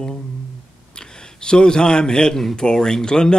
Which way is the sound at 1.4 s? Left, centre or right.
Left.